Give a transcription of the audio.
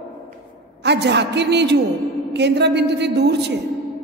આ ઝાકીરની જુઓ, કેન્દ્ર બિંદુથી દૂર છે.